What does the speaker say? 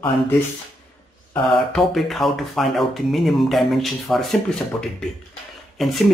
On this topic, how to find out the minimum dimensions for a simply supported beam. And similarly,